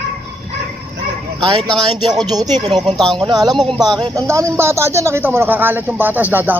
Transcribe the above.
Kahit na nga hindi ako duty, pinupuntahan ko na. Alam mo kung bakit? Ang daming bata dyan, nakita mo, nakakalat yung bata, dadaan.